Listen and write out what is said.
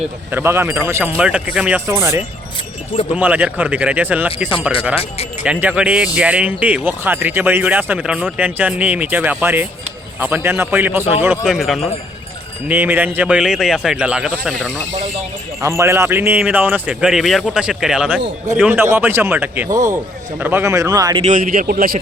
तर बघा मित्रांनो, 100% कमी जास्त होणार आहे. तुम्हाला जर खरेदी करायची असेल, नक्की संपर्क करा. त्यांच्याकडे गॅरंटी व खात्रीचे बैलजोडे असतात मित्रांनो. त्यांच्या नेहमीच्या व्यापार आहे. आपण त्यांना पहिलेपासून ओळखतोय मित्रांनो. नेहमी त्यांच्या बैल इथं या साईडला लागत असतात मित्रांनो. आंबाळ्याला आपली नेहमी दावण असते. घरी बी जर कुठला शेतकरी आला तर देऊन टाकू आपण 100%. हो. तर बघा मित्रांनो, आडी दिवस बी जर कुठला शेतकरी.